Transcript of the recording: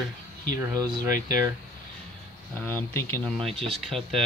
Heater hoses right there. I'm thinking I might just cut that.